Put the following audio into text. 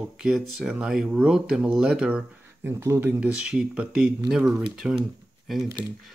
Kits, and I wrote them a letter including this sheet, but they never returned anything.